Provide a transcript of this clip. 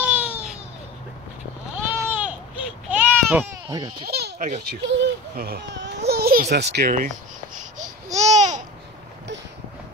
Oh, I got you. I got you. Oh, was that scary? Yeah.